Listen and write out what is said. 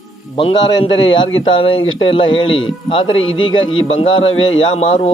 ಬಂಗಾರ ಎಂದರೆ ಯಾರಿಗೆ ತಾನೇ ಇಷ್ಟ ಇಲ್ಲ ಹೇಳಿ? ಆದರೆ ಇದೀಗ ಈ ಬಂಗಾರವೇ ಯಾ ಮಾರುವ.